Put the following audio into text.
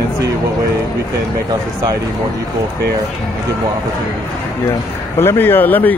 And see what way we can make our society more equal, fair, and give more opportunities. Yeah, but let me.